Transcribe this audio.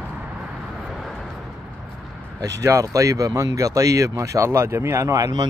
أشجار طيبة، مانجا طيب ما شاء الله، جميع أنواع المانجا.